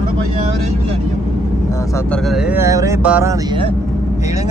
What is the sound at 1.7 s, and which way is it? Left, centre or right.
Speech, centre.